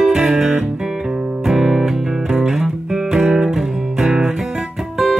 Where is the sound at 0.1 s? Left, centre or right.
Centre.